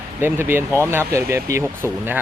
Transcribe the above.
เล่มทะเบียนพร้อมนะครับจดทะเบียนปี 60 นะฮะ